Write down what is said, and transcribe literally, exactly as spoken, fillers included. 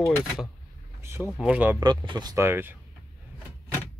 Все, можно обратно все вставить.